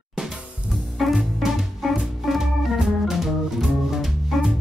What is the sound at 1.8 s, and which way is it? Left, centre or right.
Music, centre.